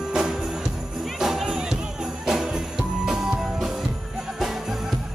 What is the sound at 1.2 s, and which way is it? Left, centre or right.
Music, centre.